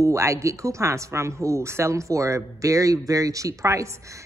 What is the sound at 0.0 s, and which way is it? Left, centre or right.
A woman's voice, right.